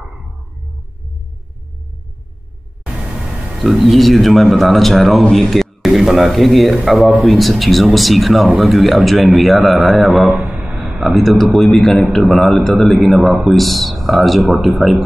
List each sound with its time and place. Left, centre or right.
2.9 s vehicle: centre
3.5 s speech: centre
11.1 s a man's voice: centre